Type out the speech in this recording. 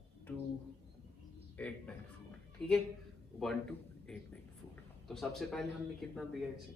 2894, ठीक है, 12894। तो सबसे पहले हमने कितना दिया इसे?